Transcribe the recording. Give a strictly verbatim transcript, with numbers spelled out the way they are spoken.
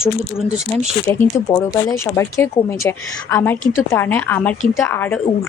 প্রচণ্ড দুরন্ত ছিলাম, সেটা কিন্তু বড়োবেলায় সবার কী হয়, কমে যায়। আমার কিন্তু তা নয়, আমার কিন্তু আরও।